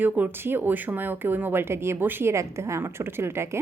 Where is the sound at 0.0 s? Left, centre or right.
Right.